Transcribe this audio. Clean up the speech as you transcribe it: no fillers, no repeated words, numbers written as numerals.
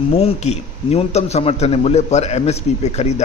मूंग की न्यूनतम समर्थन मूल्य पर MSP पे खरीदारी।